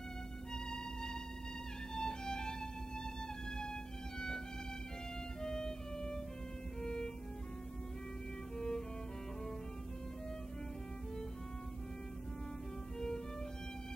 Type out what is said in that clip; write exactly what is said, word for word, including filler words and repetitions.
(no speech)